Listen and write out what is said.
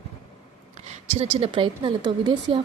చిన్న చిన్న ప్రయత్నాలతో విదేశీ.